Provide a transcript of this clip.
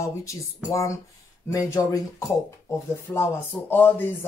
Which is one measuring cup of the flour. So all these.